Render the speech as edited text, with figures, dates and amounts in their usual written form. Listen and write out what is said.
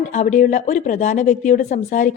അവിടെയുള്ള ഒരു പ്രധാന വ്യക്തിയോട് സംസാരിക്കും.